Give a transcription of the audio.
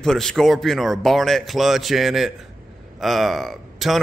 Put a Scorpion or a Barnett clutch in it. Ton